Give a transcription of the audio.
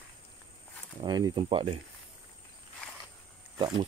Ini tempat dia. Tak.